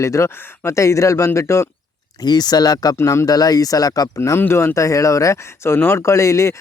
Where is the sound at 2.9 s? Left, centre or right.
Left.